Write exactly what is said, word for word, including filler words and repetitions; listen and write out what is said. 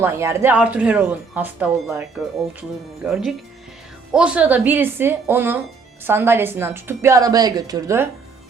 Olan yerde Arthur Harrow'un hasta olarak gö- olduğunu gördük. O sırada birisi onu sandalyesinden tutup bir arabaya götürdü.